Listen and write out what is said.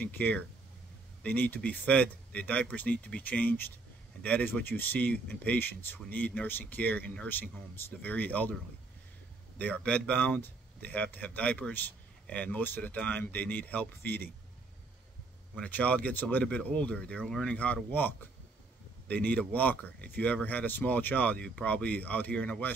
Care. They need to be fed, their diapers need to be changed, and that is what you see in patients who need nursing care in nursing homes, the very elderly. They are bedbound, they have to have diapers, and most of the time they need help feeding. When a child gets a little bit older, they're learning how to walk. They need a walker. If you ever had a small child, you probably out here in the West